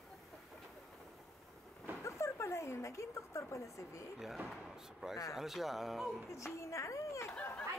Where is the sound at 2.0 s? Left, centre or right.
Left.